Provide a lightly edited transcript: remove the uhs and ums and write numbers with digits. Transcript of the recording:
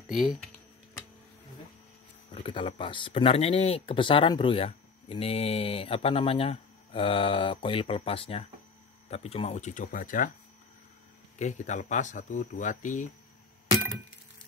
Baru kita lepas. Sebenarnya ini kebesaran bro ya. Ini apa namanya, koil pelepasnya. Tapi cuma uji coba aja. Oke, kita lepas 1, 2, 3.